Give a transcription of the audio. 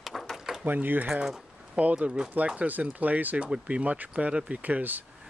When you have all the reflectors in place, it would be much better because